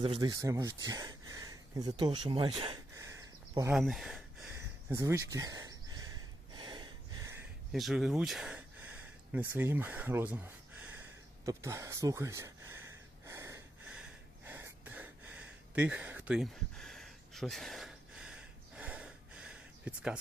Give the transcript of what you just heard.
Завжди в своєму житті. Із-за того, що мають погані звички і живуть не своїм розумом. Тобто слухають тих, хто їм щось підказує.